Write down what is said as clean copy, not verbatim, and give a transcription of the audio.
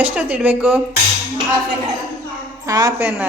ಎಷ್ಟೊತ್ತಿಡಬೇಕು? Half an hour.